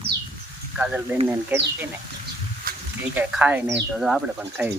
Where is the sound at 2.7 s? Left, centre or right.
Right.